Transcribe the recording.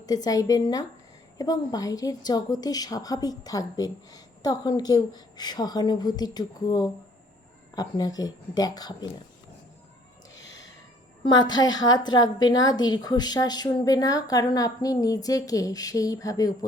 চাইবেন না এবং বাইরের জগতে স্বাভাবিক থাকবেন। তখন কেউ সহানুভূতিটুকুও আপনাকে দেখাবে না। মাথায় হাত রাখবে না, দীর্ঘশ্বাস শুনবে না, কারণ আপনি নিজেকে সেইভাবে।